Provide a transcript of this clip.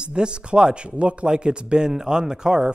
This clutch look like it's been on the car.